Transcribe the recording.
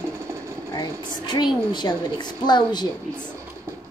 Or extreme shows with explosions.